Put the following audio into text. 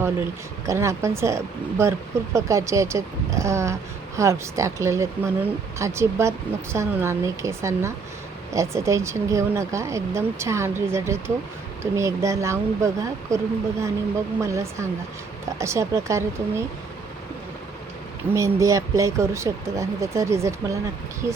होईल, कारण आपण भरपूर प्रकारचे याच्यात हर्ब्स टाकलेले आहेत, म्हणून अजिबात नुकसान होणार नाही केसांना. याचं टेन्शन घेऊ नका, एकदम छान रिझल्ट येतो. तुम्ही एकदा लावून बघा, करून बघा आणि मग मला सांगा. तर अशा प्रकारे तुम्ही मेहंदी अप्लाय करू शकतात आणि त्याचा रिझल्ट मला नक्की.